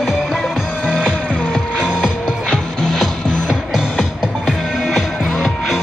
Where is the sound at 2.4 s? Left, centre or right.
Centre.